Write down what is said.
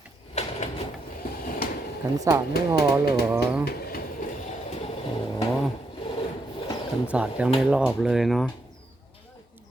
กันศาสตร์ไม่พอเหรอ โอ้ กันศาสตร์ยังไม่รอบเลยเนาะ